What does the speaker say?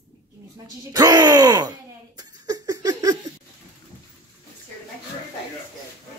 Give me as much as you can. Come on! Just here to make sure your baby's good.